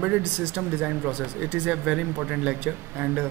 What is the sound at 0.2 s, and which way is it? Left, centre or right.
A man's voice, right.